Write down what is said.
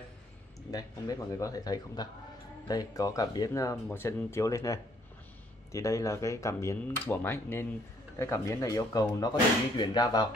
Đây, không biết mọi người có thể thấy không ta. Đây có cảm biến màu xanh chiếu lên đây. Thì đây là cái cảm biến của máy, nên cái cảm biến này yêu cầu nó có thể di chuyển ra vào.